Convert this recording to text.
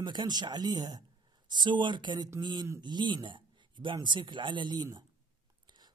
ما كانش عليها صور كانت مين؟ لينا. يبقى اعمل circle على لينا.